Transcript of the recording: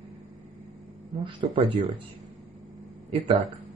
Ну, что поделать. Итак.